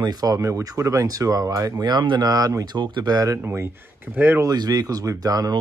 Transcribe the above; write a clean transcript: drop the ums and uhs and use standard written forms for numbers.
5 mil, which would have been 208, and we ummed and ahed and we talked about it and we compared all these vehicles we've done and all.